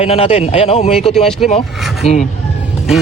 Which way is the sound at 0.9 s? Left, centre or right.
Centre.